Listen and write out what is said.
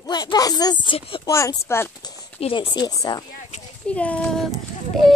Went past this once, but you didn't see it, so here you go.